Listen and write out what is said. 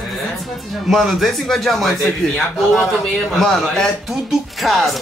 Mano, 250 diamantes aqui. Mas deve vir a boa também, mano. Mano, é tudo caro.